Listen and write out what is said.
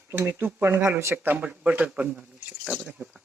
तुम्ही तूप पण घालू शकता, बटर पण घालू शकता बरं. हे.